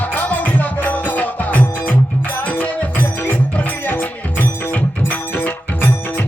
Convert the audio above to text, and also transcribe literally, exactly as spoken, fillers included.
माऊलीला गर्व झाला होता. त्या आज्ञेने सुद्धा तीच प्रक्रिया केली.